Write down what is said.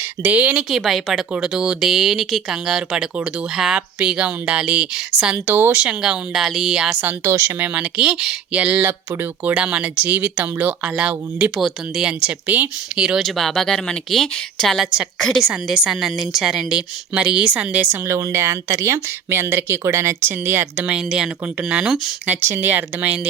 దేనికి భయపడకూడదు, దేనికి కంగారు పడకూడదు, హ్యాపీగా ఉండాలి, సంతోషంగా ఉండాలి. ఆ సంతోషమే మనకి ఎల్లప్పుడూ కూడా మన జీవితంలో అలా ఉండిపోతుంది అని చెప్పి ఈరోజు బాబాగారు మనకి చాలా చక్కటి సందేశాన్ని అందించారండి. మరి ఈ సందేశంలో ఉండే ఆంతర్యం మీ అందరికీ కూడా నచ్చింది, అర్థమైంది అనుకుంటున్నాను. నచ్చింది, అర్థమైంది.